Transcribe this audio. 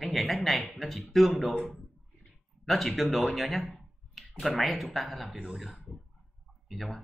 Cái nhảy next này nó chỉ tương đối, nó chỉ tương đối nhớ nhé. Còn máy thì chúng ta sẽ làm tuyệt đối được. Nhìn không ạ?